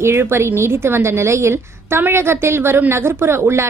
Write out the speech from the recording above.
இழுபறி நீடித்து வந்த நிலையில் தமிழகத்தில் வரும் நகர்ப்புற உள்ளாட்சி.